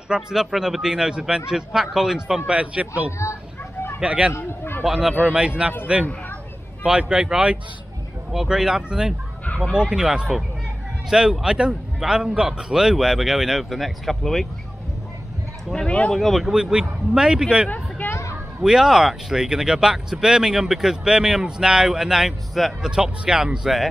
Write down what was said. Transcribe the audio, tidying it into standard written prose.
Wraps it up for another Dino's Adventures. Pat Collins Funfair Shifnal. Yet again, what another amazing afternoon. 5 great rides. What a great afternoon. What more can you ask for? So I haven't got a clue where we're going over the next couple of weeks. We may be going. We are actually going to go back to Birmingham because Birmingham's now announced that the Top Scan's there.